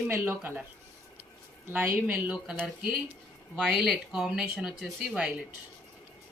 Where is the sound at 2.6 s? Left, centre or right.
Right.